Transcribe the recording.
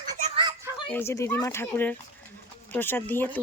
এই যে দিদিমা ঠাকুরের প্রসাদ দিয়ে।